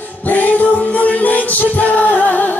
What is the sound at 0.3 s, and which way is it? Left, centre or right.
Music, left.